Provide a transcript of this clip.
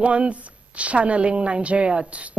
Ones channeling Nigeria.